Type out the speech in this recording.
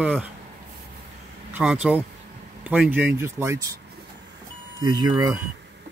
Console, plain Jane, just lights. Here's your